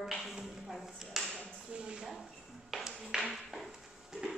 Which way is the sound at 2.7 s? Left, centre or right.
Centre.